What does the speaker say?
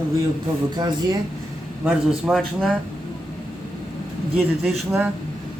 Wyjątkowe okazje, bardzo smaczna, dietetyczna.